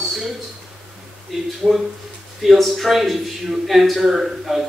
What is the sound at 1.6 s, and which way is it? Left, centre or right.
Speech, right.